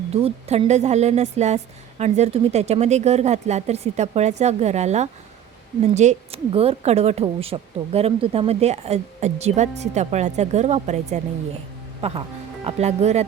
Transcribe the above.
दूध थंड झालं नसल्यास आणि जर तुम्ही त्याच्यामध्ये गर घातला तर सीताफळाच्या गराला म्हणजे गर कडवट होऊ शकतो. गरम दुधामध्ये अजिबात सीताफळाचा गर वापरायचा नाही आहे. पहा, आपला गर.